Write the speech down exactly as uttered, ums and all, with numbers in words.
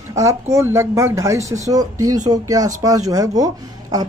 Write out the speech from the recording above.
आपको लगभग ढाई सौ तीन सौ के आसपास जो है वो। आप।